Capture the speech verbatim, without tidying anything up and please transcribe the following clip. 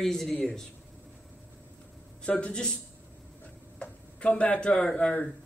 Easy to use. So to just come back to our, our